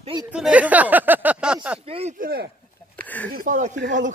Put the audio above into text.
Respeito, né, irmão? Respeito, né? Ele falou aquele maluco.